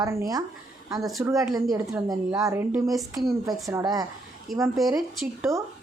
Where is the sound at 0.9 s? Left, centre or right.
Centre.